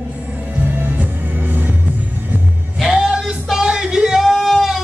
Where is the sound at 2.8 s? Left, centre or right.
Centre.